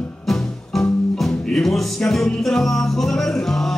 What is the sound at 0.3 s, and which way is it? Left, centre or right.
Music, centre.